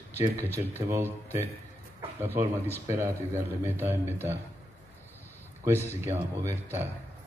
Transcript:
Cerca certe volte la forma disperata di darle metà e metà. Questa si chiama povertà.